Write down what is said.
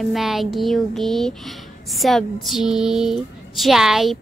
Maggi उगी, सब्जी, चाय।